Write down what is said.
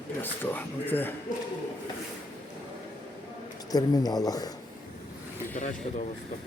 100. Ну, це в терміналах. Півторачка дома.